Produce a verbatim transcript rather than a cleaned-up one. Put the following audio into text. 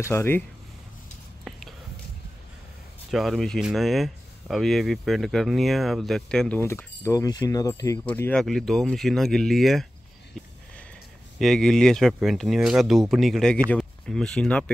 सारी चार मशीनें हैं। अब ये भी पेंट करनी है। अब देखते हैं, दो दो मशीनें तो ठीक पड़ी है, अगली दो मशीनें गिल्ली है। ये गिल्ली है, इसमें पेंट नहीं होएगा, धूप निकलेगी जब मशीना।